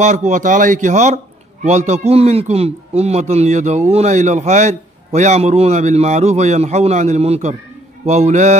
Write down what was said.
Tabarak wa taala ye ki hoór? ولتكن منكم أمة يدعون إلى الخير ويأمرون بالمعروف وينهون عن المنكر.